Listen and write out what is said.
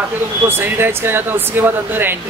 आते हैं तो उनको सैनिटाइज किया जाता है, उसके बाद अंदर एंट्री।